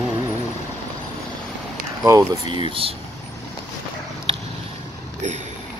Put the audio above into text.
Oh, the views.